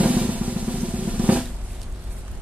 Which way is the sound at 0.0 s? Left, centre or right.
Right.